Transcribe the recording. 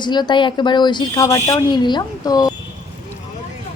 তাই একেবারে ঐশীর খাবারটাও নিয়ে নিলাম। তো।